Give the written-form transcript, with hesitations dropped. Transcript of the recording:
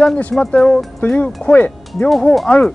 んでしまったよという声、両方ある。